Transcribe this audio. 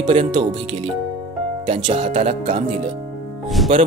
पर्यंत उभी केली. त्यांच्या हाताला काम दिलं.